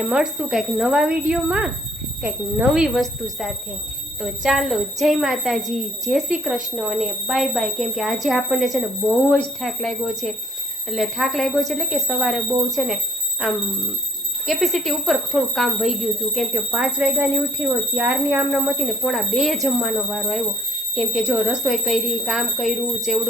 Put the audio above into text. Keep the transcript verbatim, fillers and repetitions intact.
મળશું કંઈક નવા વિડીયોમાં કંઈક નવી વસ્તુ સાથે. તો ચાલો, જય માતાજી, જય શ્રી કૃષ્ણ અને બાય બાય. કેમ કે આજે આપણને છે ને બહુ જ થાક લાગ્યો છે. એટલે થાક લાગ્યો છે એટલે કે સવારે બહુ છે ને આમ કેપેસિટી ઉપર થોડુંક કામ વહી ગયું હતું. કેમ કે પાંચ વાગ્યાની ઉઠી હોય ત્યારની આમ નમ હતી ને પોણા બે જમવાનો વારો આવ્યો. કેમ કે જો રસોઈ કરી, કામ કર્યું, ચેવડો.